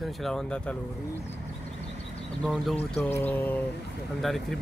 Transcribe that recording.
Ce l'avevano data loro. Abbiamo dovuto andare in tribunale.